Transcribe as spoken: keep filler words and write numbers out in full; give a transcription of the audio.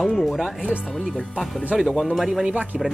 Un'ora e io stavo lì col pacco. Di solito quando mi arrivano i pacchi praticamente